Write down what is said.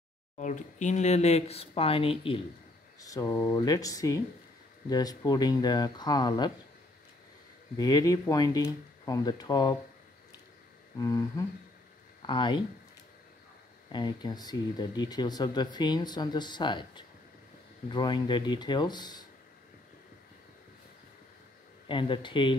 Called Inle Lake Spiny Eel. So let's see, just putting the color very pointy from the top, eye, and you can see the details of the fins on the side, drawing the details and the tail.